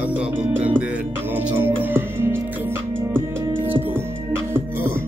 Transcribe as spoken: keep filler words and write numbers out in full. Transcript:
I thought I was been dead a long time ago. Cool. That's cool. Uh.